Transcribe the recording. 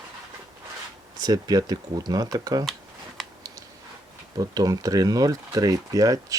Це п'ятикутна така. Потім 3,0, 3,5.